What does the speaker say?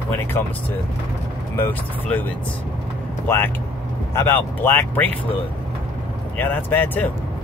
When it comes to most fluids. Black. How about black brake fluid? Yeah, that's bad too.